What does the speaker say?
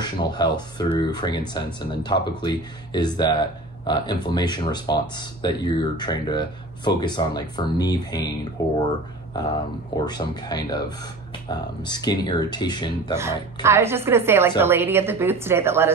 Health through frankincense, and then topically is that inflammation response that you're trying to focus on, like for knee pain or some kind of skin irritation that might. I was just gonna say, like the lady at the booth today that let us.